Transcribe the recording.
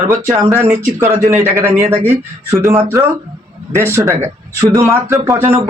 সর্বোচ্চ আমরা নিশ্চিত করার জন্য এই টাকাটা নিয়ে থাকি শুধুমাত্র 150 টাকা, শুধুমাত্র 95।